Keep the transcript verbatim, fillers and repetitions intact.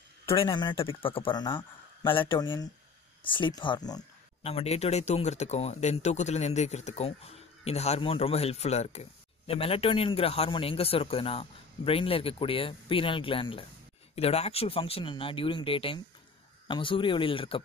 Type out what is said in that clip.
Today நம்ம என்ன topic பார்க்க போகிறோன்னா melatonin sleep hormone. நம்ம day to day தூங்குறதுக்கும் தென் தூக்கத்துலேருந்து எந்திரிக்கிறதுக்கும் இந்த ஹார்மோன் ரொம்ப ஹெல்ப்ஃபுல்லாக இருக்குது. இந்த மெலட்டோனின்கிற ஹார்மோன் எங்கே சுரக்குதுன்னா பிரெயினில் இருக்கக்கூடிய பீனல் கிளாண்டில். இதோட ஆக்சுவல் ஃபங்க்ஷன் என்ன, during day time நம்ம சூரிய ஒளியில் இருக்க.